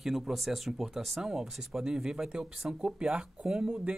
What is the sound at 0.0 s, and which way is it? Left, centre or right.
Speech, centre.